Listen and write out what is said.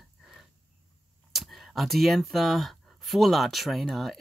A Diantha full art trainer.